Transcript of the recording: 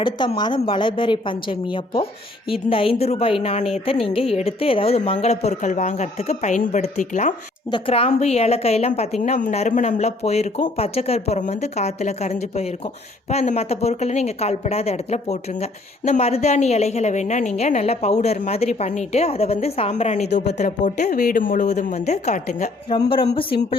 அடுத்த மாதம் வளர்பிறை பஞ்சமி அப்போ இந்த 5 ரூபாய் நாணயத்தை நீங்கள் எடுத்து ஏதாவது மங்கள பொருட்கள் வாங்கிறதுக்கு பயன்படுத்திக்கலாம். இந்த கிராம்பு ஏலக்காயெல்லாம் பார்த்திங்கன்னா நறுமணம்லாம் போயிருக்கும், பச்சைக்கற்பூரம் வந்து காற்றுல கரைஞ்சி போயிருக்கும். இப்போ அந்த மற்ற பொருட்களை நீங்கள் கால்படாத இடத்துல போட்டுருங்க. இந்த மருதாணி இலைகளை வேணால் நீங்கள் நல்லா பவுடர் மாதிரி பண்ணிவிட்டு அதை வந்து சாம்பிராணி தூபத்தில் போட்டு வீடு முழுவதும் வந்து காட்டுங்க. ரொம்ப ரொம்ப சிம்பிள்.